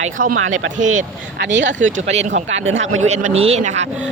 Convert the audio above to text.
เข้ามาในประเทศ อันนี้ก็คือจุดประเด็นของการเดินทางมา UN วันนี้นะคะ